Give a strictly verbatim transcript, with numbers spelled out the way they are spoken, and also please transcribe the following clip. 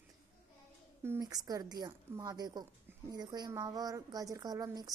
Mix कर दिया मावे को। ये देखो, ये मावा और गाजर का हलवा मिक्स।